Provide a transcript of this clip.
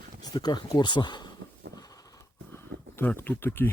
Ось така корса. Так, тут такий.